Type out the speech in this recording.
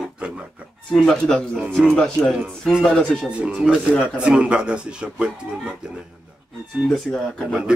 Fè makak. Timoun pa chita sou sa. Timoun pa chita, timoun pa danse chanpwèt. Timoun danse rara kanaval. Timoun pa danse chanpwèt, timoun pa antre nan jandam. Timoun danse rara kanaval.